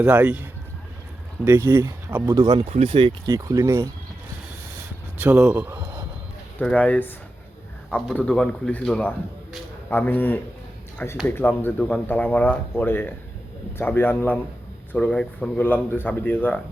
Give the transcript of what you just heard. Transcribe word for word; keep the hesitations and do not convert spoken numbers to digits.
যাই দেখি আব্বু দোকান খুলিছে কি খুলিনি, চলো। তো গাইস, আব্বু তো দোকান খুলেছিল না, আমি আসি দেখলাম যে দোকান তালা মারা। পরে চাবি আনলাম, ছোটো ভাইকে ফোন করলাম যে চাবি দিয়ে যা।